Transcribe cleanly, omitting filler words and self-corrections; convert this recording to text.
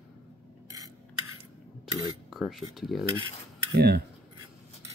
To like crush it together. Yeah.